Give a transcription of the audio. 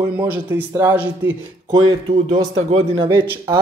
Koji možete istražiti, koji je tu dosta godina već.